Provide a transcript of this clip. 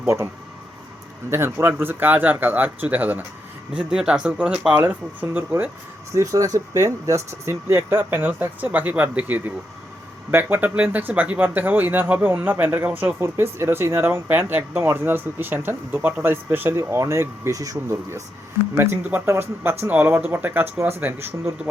Bottom. দেখেন পুরো ড্রেসের কাজ আর কাজ, আর কিছু দেখা যায় না। নিচের দিকে টার্সেল করা আছে পার্লের, খুব সুন্দর করে। স্লিভসটা থাকছে plane, just simply একটা প্যানেল থাকছে। বাকি পার্ট দেখিয়ে দিব। ব্যাক পার্টটা প্লেন থাকছে, বাকি পার্ট দেখাবো। ইনার হবে, ওন্না, প্যান্টের কাপড় সহ 4 পিস। এটা হচ্ছে ইনার এবং প্যান্ট, একদম অরিজিনাল সিল্কি শ্যান্টান। দোপাট্টাটা স্পেশালি অনেক বেশি সুন্দর দিয়েছে। ম্যাচিং দোপাট্টা পাচ্ছেন, অল ওভার দোপাট্টায় কাজ করা আছে। দেখেন কি সুন্দর।